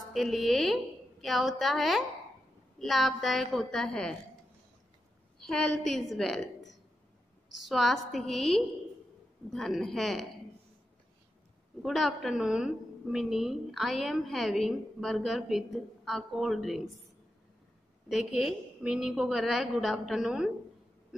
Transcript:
के लिए क्या होता है? लाभदायक होता है। Health is wealth, स्वास्थ्य ही धन है। Good afternoon Mini, I am having burger with a cold drinks. देखिए, मिनी को कर रहा है गुड आफ्टरनून।